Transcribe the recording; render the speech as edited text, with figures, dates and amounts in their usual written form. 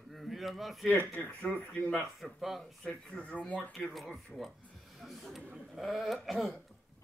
Évidemment, s'il y a quelque chose qui ne marche pas, c'est toujours moi qui le reçois.